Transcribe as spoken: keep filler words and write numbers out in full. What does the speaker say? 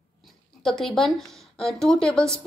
तकरीबन to table.